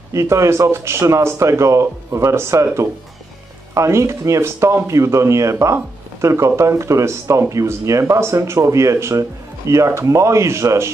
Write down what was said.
I to jest od 13 wersetu. A nikt nie wstąpił do nieba, tylko ten, który zstąpił z nieba, Syn Człowieczy. I jak Mojżesz.